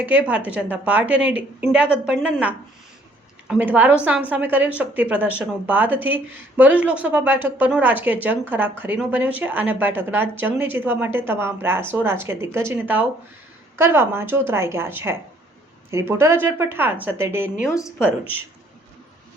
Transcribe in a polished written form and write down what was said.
કે ભારતીય જનતા પાર્ટી અને ઇન્ડિયા ગઠબંધનના ઉમેદવારો સામસામે કરેલ શક્તિ પ્રદર્શનો બાદથી ભરૂચ લોકસભા બેઠક પરનો રાજકીય જંગ ખરાખરીનો બન્યો છે અને બેઠકના જંગને જીતવા માટે તમામ પ્રયાસો રાજકીય દિગ્ગજ નેતાઓ કરવામાં જોતરાઈ ગયા છે. રિપોર્ટર અજર પઠાણ, સત્ય ડે ન્યૂઝ, ભરૂચ.